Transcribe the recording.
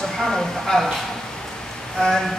Subhanahu wa ta'ala. And